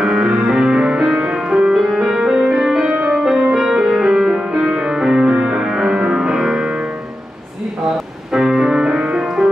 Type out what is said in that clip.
C sharp.